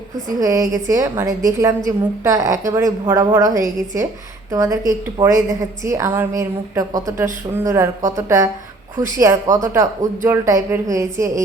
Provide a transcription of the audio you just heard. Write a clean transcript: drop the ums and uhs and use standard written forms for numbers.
খুশি হয়ে গেছে, মানে দেখলাম যে মুখটা একেবারে ভরা ভরা হয়ে গেছে। তোমাদেরকে একটু পরেই দেখাচ্ছি আমার মেয়ের মুখটা কতটা সুন্দর আর কতটা খুশি আর কতটা উজ্জ্বল টাইপের হয়েছে। এই।